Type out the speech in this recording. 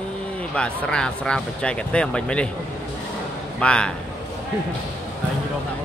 បាទស្រាលស្រាលបច្ចេកទេសមិញនេះបាទ។